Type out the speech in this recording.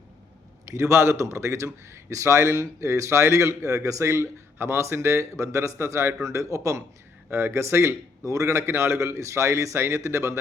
ഇരുഭാഗത്തും, പ്രത്യേകിച്ചും ഇസ്രായേലികൾ ഗസയിൽ ഹമാസിന്റെ ബന്ധനസ്ഥരായിട്ടുണ്ട്. ഒപ്പം ഗസയിൽ നൂറുകണക്കിന് ആളുകൾ ഇസ്രായേലി സൈന്യത്തിന്റെ.